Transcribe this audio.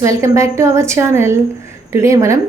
Welcome back to our channel. Today మనం